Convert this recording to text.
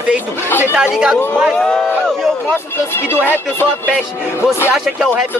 Feito, cê tá ligado, parça? Aqui eu mostro que do rap eu sou a peste. Você acha que é o rap, eu